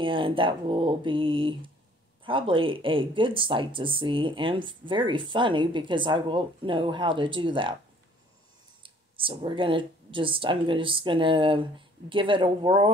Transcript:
And that will be probably a good sight to see and very funny because I won't know how to do that. So I'm just going to give it a whirl.